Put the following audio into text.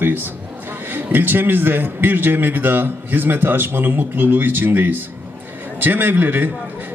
İlçemizde bir cemevi daha hizmete açmanın mutluluğu içindeyiz. Cemevleri